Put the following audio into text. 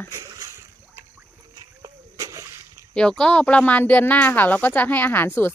เดี๋ยวก็ประมาณเดือนหน้าค่ะ เราก็จะให้อาหารสูตร